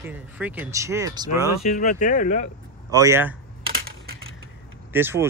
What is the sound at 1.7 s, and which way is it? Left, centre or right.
Speech, left.